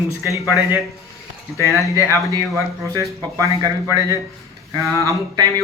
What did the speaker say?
મુશ્કેલી પડે છે. તો એના લીધે આ બધી વર્ક પ્રોસેસ પપ્પાને કરવી પડે છે. અમુક ટાઈમ.